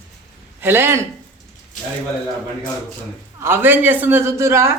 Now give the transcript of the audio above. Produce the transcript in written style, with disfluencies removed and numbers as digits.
Helen, అవేం చేస్తుందో చూద్దురా.